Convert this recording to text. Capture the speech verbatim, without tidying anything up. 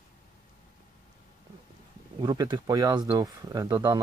W grupie tych pojazdów dodano